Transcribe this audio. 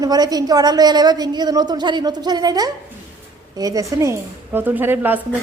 পরে পিঙ্কি অর্ডার লইয়া লাইবা। পিঙ্কি কিন্তু নতুন শাড়ি, নতুন শাড়ি না এটা? এই দেখছে নি, নতুন শাড়ির ব্লাউজ কিন্তু।